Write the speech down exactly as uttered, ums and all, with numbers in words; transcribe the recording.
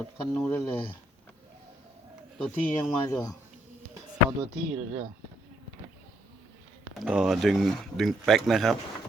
คันนู้นได้เลย ตัวที่ยังมาจ้ะเอาตัวที่เลยจ้ะ ก็ดึงดึงแป๊กนะครับ